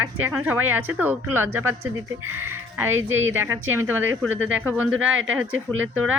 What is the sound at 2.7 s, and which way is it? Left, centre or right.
A woman's voice, centre.